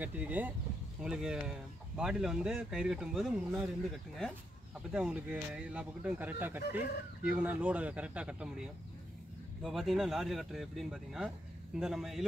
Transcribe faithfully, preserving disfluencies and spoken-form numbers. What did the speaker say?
கட்டியிருக்கேன். உங்களுக்கு பாடியில் வந்து கயிறு கட்டும்போது முன்னாடி இருந்து கட்டுங்க. அப்போ தான் உங்களுக்கு எல்லா பக்கட்டும் கரெக்டாக கட்டி ஈவனாக லோடை கரெக்டாக கட்ட முடியும். இப்போ பார்த்தீங்கன்னா லாரியில் கட்டுறது எப்படின்னு பார்த்தீங்கன்னா, இந்த நம்ம இழு.